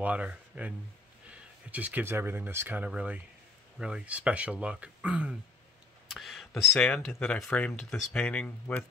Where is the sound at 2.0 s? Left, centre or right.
Right.